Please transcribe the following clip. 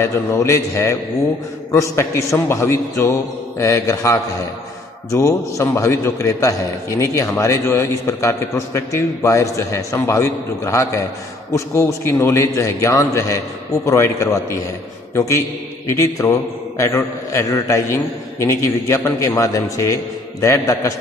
जो नॉलेज है वो प्रोस्पेक्टिव संभावित जो ग्राहक है, जो संभावित जो क्रेता है, यानी कि हमारे जो है इस प्रकार के प्रोस्पेक्टिव बायर्स जो है, संभावित जो ग्राहक है, उसको उसकी नॉलेज जो है, ज्ञान जो है वो प्रोवाइड करवाती है। क्योंकि it is through advertising यानी कि विज्ञापन के माध्यम से that the.